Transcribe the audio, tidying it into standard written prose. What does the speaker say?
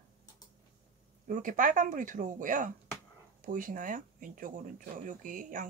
이렇게 빨간불이 들어오고요. 보이시나요? 왼쪽 오른쪽 여기 양.